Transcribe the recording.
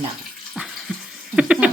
No.